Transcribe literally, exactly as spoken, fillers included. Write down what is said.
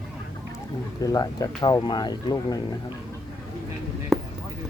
พีระจะเข้ามาอีกลูกหนึ่งนะครับ